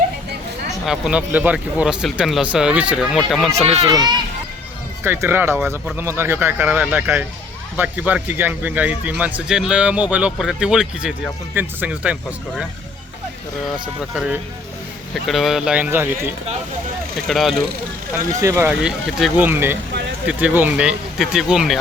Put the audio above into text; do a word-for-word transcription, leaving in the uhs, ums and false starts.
आपण आपले बारकी पोर असतील त्यांना असं विचारूया. मोठ्या माणसाने विचारून काहीतरी राडा व्हायचा, परत म्हणणार हे काय करायला लागलाय काय. बाकी बारकी गँग बिंग आहे ती माणसं ज्यांना मोबाईल वापरतात ती ओळखीची आहे ती, आपण त्यांच्या संग टाइमपास करूया. तर अशा प्रकारे इकडं लाईन झाली ती, इकडं आलो. आणि विषय बघा की इथे गोमणे, तिथे गोमणे, तिथे गोमणे.